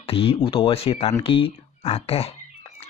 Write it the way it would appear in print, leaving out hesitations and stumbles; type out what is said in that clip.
Di utawa setan ki akeh.